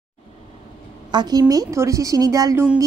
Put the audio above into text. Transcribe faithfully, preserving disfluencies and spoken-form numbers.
आखिर में थोड़ी सी चीनी डाल दूंगी।